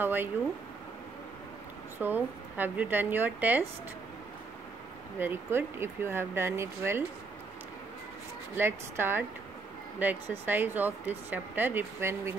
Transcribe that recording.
How are you? So, have you done your test? Very good. If you have done it well, let's start the exercise of this chapter, Rip Van.